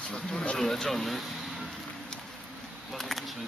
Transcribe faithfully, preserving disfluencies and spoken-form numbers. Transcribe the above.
Allora John, ma che dice?